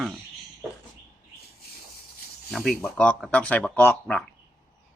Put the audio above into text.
น้ำพริกบะกอกก็ต้องใส่บะกอกเนาะ